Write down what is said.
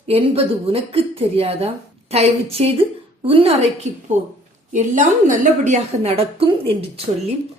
என்பது உனக்கு தெரியாதா? தயவு செய்து உன் அறைக்கு போ, எல்லாம் நல்லபடியாக நடக்கும் என்று சொல்லி.